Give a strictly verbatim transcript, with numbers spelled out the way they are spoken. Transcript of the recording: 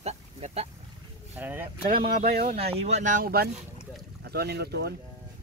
Gata, gata. Tara, tara mga bay oh, nahiwa na ang uban. Ato ning lutuon.